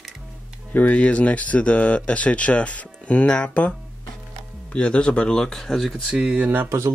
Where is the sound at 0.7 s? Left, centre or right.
Left.